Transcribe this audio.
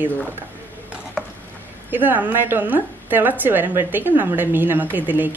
ചെയ്ത് കൊടുക്കാം. ഇത് നന്നായിട്ടൊന്ന് തിളച്ച് വരുമ്പോഴത്തേക്കും നമ്മുടെ മീൻ നമുക്ക് ഇതിലേക്ക്